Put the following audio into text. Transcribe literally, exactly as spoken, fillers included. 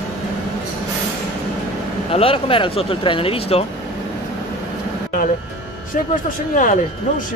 Allora com'era il sotto il treno, l'hai visto? Se questo segnale non si